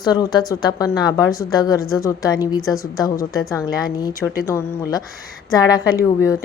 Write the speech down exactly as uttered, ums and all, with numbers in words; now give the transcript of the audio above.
तर होताच होता, पण आभाळसुद्धा गरजत होता आणि विजासुद्धा होत होत्या चांगल्या. आणि छोटे दोन मुलं झाडाखाली उभे होते.